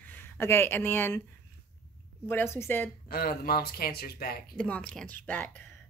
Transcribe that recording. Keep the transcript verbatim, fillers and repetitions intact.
Okay, and then what else we said? Uh, the mom's cancer's back. The mom's cancer's back.